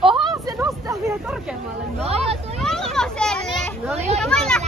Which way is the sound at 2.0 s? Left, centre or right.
Centre.